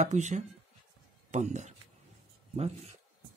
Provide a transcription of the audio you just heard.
આપ્યું છે 15, બરાબર.